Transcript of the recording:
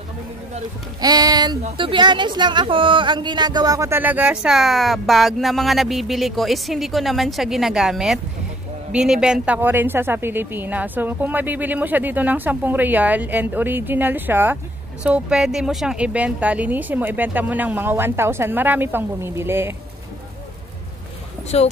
And to be honest lang ako, ang ginagawa ko talaga sa bag na mga nabibili ko is hindi ko naman siya ginagamit. Binibenta ko rin siya sa Pilipinas. So kung mabibili mo siya dito ng 10 riyal and original siya, so pwede mo siyang ibenta, linisin mo, ibenta mo ng mga 1,000, marami pang bumibili. So